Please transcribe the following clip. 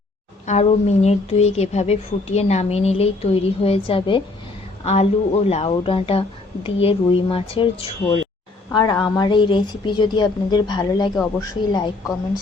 আরও মিনিট দুয়েক এভাবে ফুটিয়ে নামিয়ে নিলেই তৈরি হয়ে যাবে আলু ও লাউ ডাঁটা দিয়ে রুই মাছের ঝোল। আর আমার এই রেসিপি যদি আপনাদের ভালো লাগে, অবশ্যই লাইক, কমেন্ট।